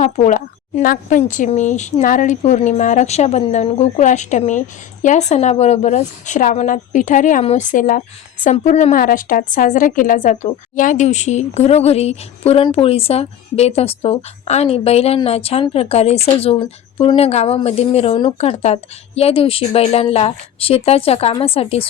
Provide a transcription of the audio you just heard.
हा पोळा. नागपंचमी, नारळी पौर्णिमा, रक्षाबंधन, गोकुळाष्टमी या सणाबरोबरच श्रावणात पिठारी अमावस्येला संपूर्ण महाराष्ट्रात साजरा केला जातो. या दिवशी घरोघरी पुरणपोळीचा बेत असतो आणि बैलांना छान प्रकारे सजवून पूर्ण गावामध्ये मिरवणूक काढतात. या दिवशी बैलांना शेताच्या कामासाठी.